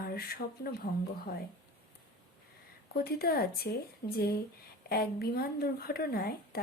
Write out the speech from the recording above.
স্বপ্নভঙ্গ হয়। কথিত আছে যে এক বিমান দুর্ঘটনায়।